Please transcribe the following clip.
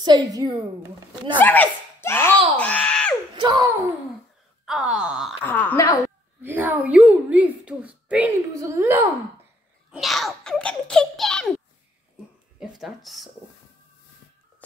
Save you. Now. Service! Oh. Now you leave those Beanie Boos alone. No, I'm gonna kick them. If that's so.